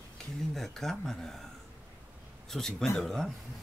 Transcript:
Qué linda cámara. Es un 50, ¿verdad?